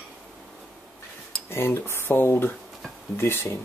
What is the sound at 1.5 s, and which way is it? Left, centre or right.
Speech, left.